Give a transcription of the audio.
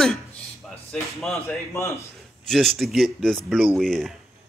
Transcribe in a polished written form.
About 6 months, 8 months. Just to get this blue in.